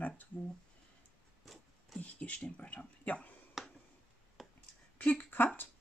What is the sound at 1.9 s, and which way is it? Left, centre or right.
Speech, left.